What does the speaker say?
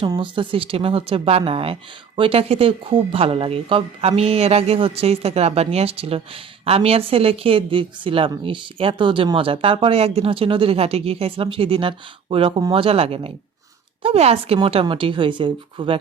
সমস্ত সিস্টেমে হচ্ছে বানায়, ওইটা খেতে খুব ভালো লাগে। আমি এর আগে হচ্ছে ইস্তাকের আব্বা নিয়ে আসছিল, আমি আর ছেলে খেয়ে দেখছিলাম, ইস এত যে মজা। তারপরে একদিন হচ্ছে নদীর ঘাটে গিয়ে খাইছিলাম, সেদিন আর ওই রকম মজা লাগে নাই। তবে আজকে মোটামুটি হয়েছে, খুব।